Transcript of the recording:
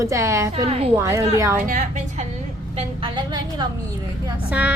กุญแจเป็นหัวอย่างเดียว อันเนี้ยเป็นชั้นเป็นอันแรกๆที่เรามีเลยที่เรา ใช่